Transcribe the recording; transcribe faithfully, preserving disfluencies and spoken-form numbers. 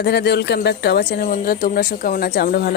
Radhe Radhe, welcome back to our channel. বন্ধুরা, তোমরা সব কেমন আছো? আমরা ভালো।